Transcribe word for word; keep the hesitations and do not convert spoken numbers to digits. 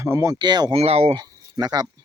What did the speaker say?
มะม่วงแก้วของเรานะครับ